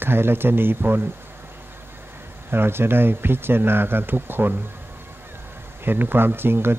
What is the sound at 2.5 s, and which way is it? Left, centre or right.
Speech, right.